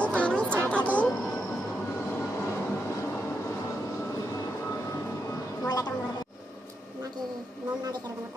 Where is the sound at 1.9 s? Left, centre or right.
Left.